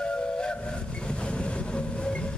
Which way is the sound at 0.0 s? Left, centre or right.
Left.